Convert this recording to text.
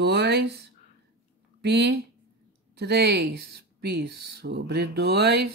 2, pi, 3 pi sobre 2.